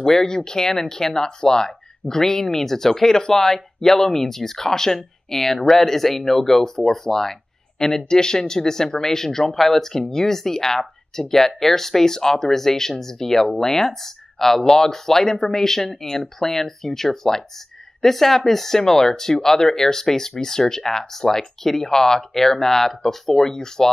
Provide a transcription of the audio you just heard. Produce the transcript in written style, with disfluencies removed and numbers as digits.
Where you can and cannot fly. Green means it's okay to fly, yellow means use caution, and red is a no-go for flying. In addition to this information, drone pilots can use the app to get airspace authorizations via LAANC, log flight information, and plan future flights. This app is similar to other airspace research apps like Kitty Hawk, AirMap, Before You Fly.